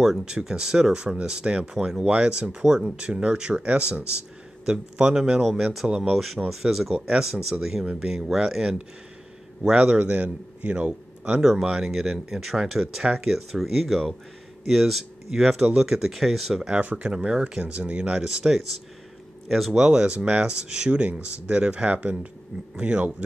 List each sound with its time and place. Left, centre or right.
0.2 s speech: centre
5.4 s speech: centre
5.9 s speech: centre
6.1 s a man's voice: centre
9.8 s speech: right
11.4 s speech: centre
16.8 s speech: right
19.4 s speech: centre; by 23.1 s right